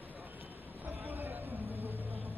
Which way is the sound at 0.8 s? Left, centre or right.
Right.